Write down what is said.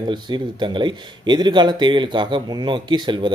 சீர்திருத்தங்களை எதிர்கால தேவைகளுக்காக முன்னோக்கி செல்வது.